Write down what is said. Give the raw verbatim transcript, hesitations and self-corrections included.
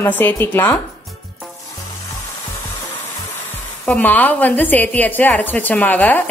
நம்ம சேர்த்திக்கலாம். இப்போ மாவு வந்து சேர்த்தியாச்சு, அரைச்சி வச்ச மாவை.